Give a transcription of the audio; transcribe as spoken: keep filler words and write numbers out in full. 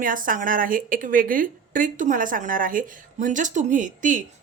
मी आज सांगणार आहे, एक वेगळी ट्रिक तुम्हाला सांगणार आहे, म्हणजेच तुम्ही ती.